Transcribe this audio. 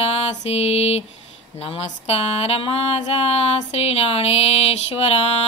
नमस्कार माझा श्री ज्ञानेश्वरा.